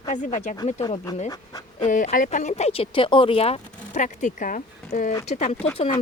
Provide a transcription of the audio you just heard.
Pokazywać, jak my to robimy, ale pamiętajcie, teoria, praktyka, czy tam to, co nam